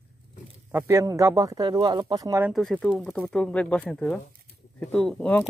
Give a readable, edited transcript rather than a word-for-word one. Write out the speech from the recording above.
Tapi yang gabah kita dua lepas kemarin tuh situ betul-betul black bassnya tuh. Situ memang.